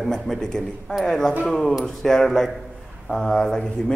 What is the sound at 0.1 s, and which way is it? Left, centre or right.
A man's voice, centre.